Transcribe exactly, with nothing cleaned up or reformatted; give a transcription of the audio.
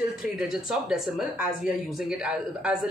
Till three digits of decimal, as we are using it as, as a